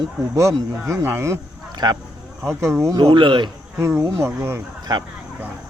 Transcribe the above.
ปู่เบิ้มอยู่ที่ไหน ครับ เขาจะรู้หมด รู้เลย คือรู้หมดเลย ครับ จ้ะ